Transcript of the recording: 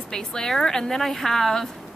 Base layer, and then I have